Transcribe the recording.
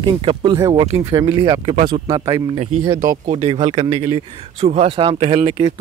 Working couple है, working family है, आपके पास उतना टाइम नहीं है डॉग को देखभाल करने के लिए, सुबह शाम टहलने के लिए।